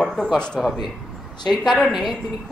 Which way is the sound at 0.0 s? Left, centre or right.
Centre.